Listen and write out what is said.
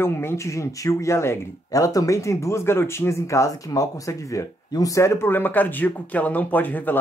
Gentil e alegre. Ela também tem duas garotinhas em casa que mal consegue ver, e um sério problema cardíaco que ela não pode revelar.